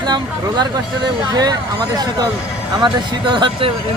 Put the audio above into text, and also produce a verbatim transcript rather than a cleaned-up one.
Roller কোস্টারে উঠে আমাদের শীতল আমাদের শীতল হচ্ছে।